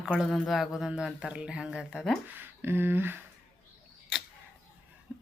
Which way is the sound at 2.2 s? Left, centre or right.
Right.